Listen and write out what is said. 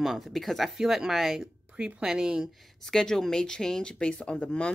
Month, because I feel like my pre-planning schedule may change based on the month.